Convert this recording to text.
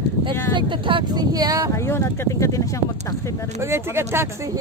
Let's take the taxi here. Ayun, at kating-kati na siyang mag-taxi. Pero hindi po We're gonna take a taxi.